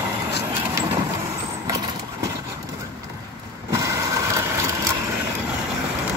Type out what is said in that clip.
(no speech)